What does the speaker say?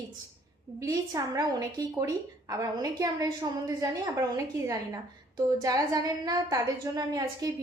Bleach আমরা অনেকেই করি, আবার অনেকেই আমরা এর সম্বন্ধে জানি, আবার অনেকেই জানি না। তো যারা জানেন না তাদের জন্য আমি আজকে।